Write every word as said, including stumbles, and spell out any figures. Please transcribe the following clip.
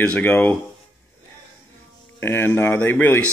Years ago, and uh, they really